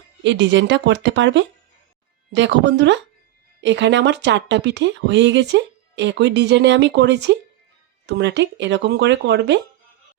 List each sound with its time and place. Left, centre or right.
0.2 s a woman's voice: right